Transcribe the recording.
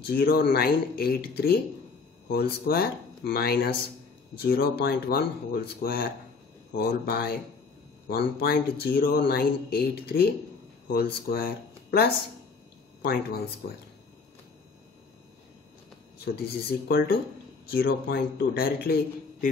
1.0983 whole square minus 0.1 whole square whole by 1.0983 whole square plus 0.1 square. So this is equal to 0.2. Directly